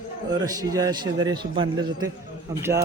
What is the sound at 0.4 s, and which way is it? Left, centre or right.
A man's voice, centre.